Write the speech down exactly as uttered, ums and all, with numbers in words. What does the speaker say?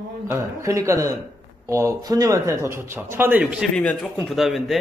네, 그러니까는 어, 손님한테는 더 좋죠. 천에 육십이면 조금 부담인데.